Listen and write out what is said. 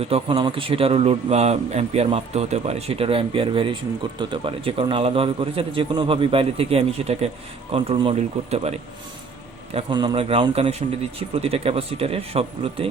তখন আমাকে সেটারও লোড বা অ্যাম্পিয়ার মাপতে হতে পারে, সেটারও অ্যাম্পিয়ার ভেরিয়েশন করতে হতে পারে। যে কারণে আলাদাভাবে করেছি, যাতে যে কোনোভাবেই বাইরে থেকে আমি সেটাকে কন্ট্রোল মডিউল করতে পারি। এখন আমরা গ্রাউন্ড কানেকশনটি দিচ্ছি প্রতিটা ক্যাপাসিটারের সবগুলোতেই।